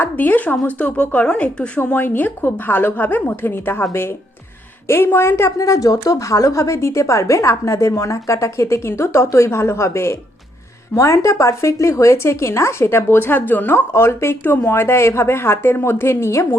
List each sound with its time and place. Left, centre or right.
0.0 s speech: left
4.9 s speech: left
5.5 s a woman's voice: left